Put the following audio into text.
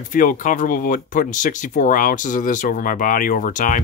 Feel comfortable with putting 64 ounces of this over my body over time.